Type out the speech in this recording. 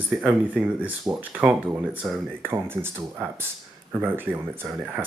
It's the only thing that this watch can't do on its own. It can't install apps remotely on its own. It has